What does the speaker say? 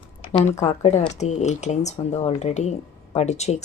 நான் காக்கட் ஆர்த்தி 8 லைன்ஸ் வந்து ஆல்ரெடி படித்து.